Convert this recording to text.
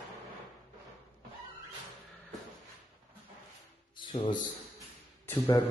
Shows two bedrooms.